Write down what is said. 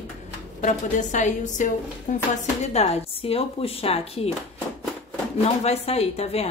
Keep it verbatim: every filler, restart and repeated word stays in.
Pra poder sair o seu com facilidade. Se eu puxar aqui, não vai sair, tá vendo?